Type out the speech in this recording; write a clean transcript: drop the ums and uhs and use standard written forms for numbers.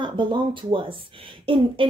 Belong to us. In